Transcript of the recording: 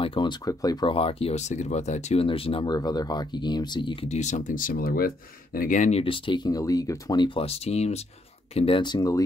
Mike owns Quickplay Pro Hockey. I was thinking about that too, and there's a number of other hockey games that you could do something similar with. And again, you're just taking a league of 20 plus teams, condensing the league.